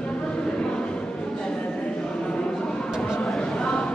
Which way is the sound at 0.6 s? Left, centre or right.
Left.